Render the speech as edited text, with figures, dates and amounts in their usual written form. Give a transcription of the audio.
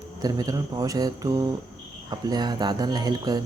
तर मित्रांनो, पाहू शकता, तो आपल्या दादांना हेल्प.